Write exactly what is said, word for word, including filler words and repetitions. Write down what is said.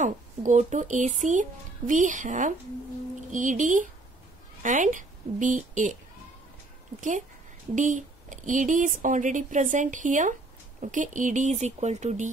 Now go to A C, we have E D and B A. Okay, D E D is already present here. Okay, E D is equal to D.